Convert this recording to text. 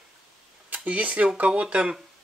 Если у кого-то